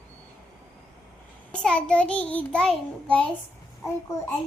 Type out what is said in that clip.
അതൊരു ഇതായിരുന്നു ഗൈസ്. അത്.